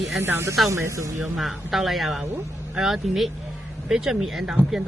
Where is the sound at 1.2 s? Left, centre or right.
Centre.